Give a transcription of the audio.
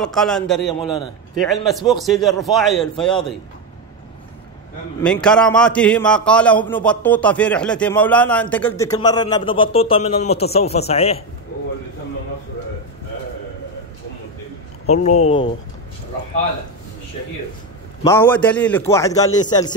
القلندري يا مولانا في علم مسبوق سيدي الرفاعي الفياضي. من كراماته ما قاله ابن بطوطة في رحلته. مولانا أنت قلت ذيك المرة أن ابن بطوطة من المتصوفة، صحيح؟ هو اللي سمى مصر أم الدنيا. الله. الرحالة الشهير. ما هو دليلك؟ واحد قال لي اسأل.